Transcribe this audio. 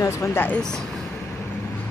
Knows when that is.